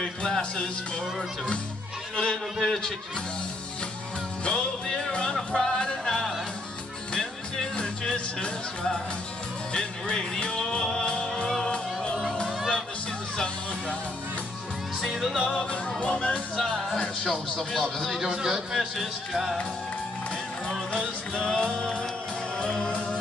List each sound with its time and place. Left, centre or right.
0.0 s speech: left
2.1 s speech: centre
4.5 s music: centre
7.7 s music: left
15.0 s music: centre
15.7 s music: left
17.3 s speech: centre
18.0 s music: centre
21.5 s music: left